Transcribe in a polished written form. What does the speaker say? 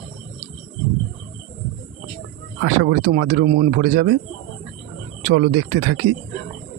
আশা করি তোমাদেরও মন ভরে যাবে। চলো দেখতে থাকি।